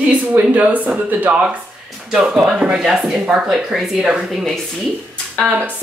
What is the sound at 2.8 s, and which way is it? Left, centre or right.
Speech, centre.